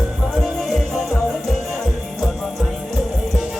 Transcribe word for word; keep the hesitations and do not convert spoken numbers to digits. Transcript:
มาเล่ของเขาเกรงใจพี่ก่อนว่าไปเลย